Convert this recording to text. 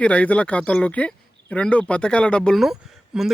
రైతుల ఖాతాల్లోకి రెండు పథకాల డబ్బులను ముందు.